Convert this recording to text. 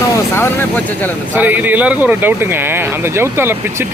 சாதனமே போச்சு. சரி, இது எல்லாருக்கும் ஒரு டவுட்டுங்க. அந்த ஜவுத்தால பிச்சுட்டு.